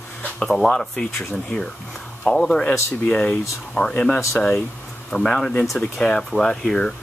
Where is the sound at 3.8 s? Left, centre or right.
Left.